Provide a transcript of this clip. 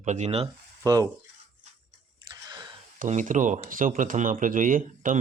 શાકભાજીના ભાવ. તો મિત્રો, સૌપ્રથમ આપણે જોઈએ.